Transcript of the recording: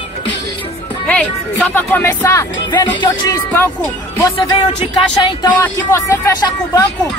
Ei, só pra começar, vendo que eu te espanco. Você veio de caixa, então aqui você fecha com o banco.